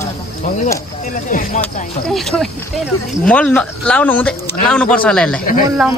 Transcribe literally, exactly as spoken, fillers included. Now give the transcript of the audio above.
मल लाउनु हुँदै लाउनु पर्छ होला यसलाई।